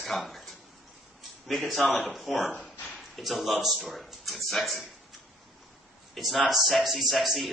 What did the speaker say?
Convict. Make it sound like a porn. It's a love story. It's sexy. It's not sexy, sexy.